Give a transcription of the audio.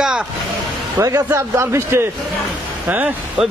হয়ে গেছে আর 20। হ্যাঁ ওই।